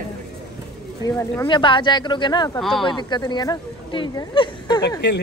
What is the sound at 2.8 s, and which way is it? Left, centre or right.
A woman's voice, centre.